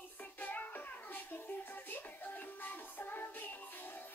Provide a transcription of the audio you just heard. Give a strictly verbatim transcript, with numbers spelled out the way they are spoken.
있을 때.